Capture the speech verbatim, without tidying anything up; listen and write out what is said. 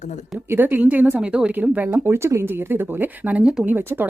ഇത് ക്ലീൻ ചെയ്യുന്ന സമയത്ത് ഒരിക്കലും വെള്ളം ഒഴിച്ച് ക്ലീൻ ചെയ്യരുത്. ഇതുപോലെ നനഞ്ഞ തുണി വെച്ച്.